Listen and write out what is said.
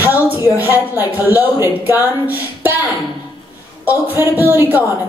Held to your head like a loaded gun. Bang! All credibility gone.